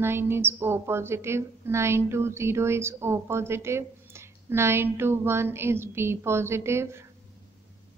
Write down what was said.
9 is O positive, 920 is O positive, 921 is B positive.